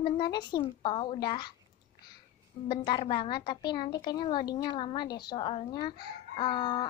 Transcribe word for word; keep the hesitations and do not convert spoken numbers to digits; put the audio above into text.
Sebenarnya simple, udah bentar banget, tapi nanti kayaknya loadingnya lama deh, soalnya uh,